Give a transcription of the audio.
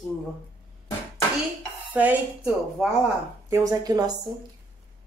E feito! Voilà! Temos aqui o nosso.